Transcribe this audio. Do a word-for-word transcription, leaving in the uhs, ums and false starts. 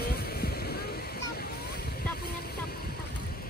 Itapon yan, itapon, itapon.